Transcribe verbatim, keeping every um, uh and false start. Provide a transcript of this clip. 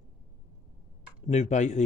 New bait.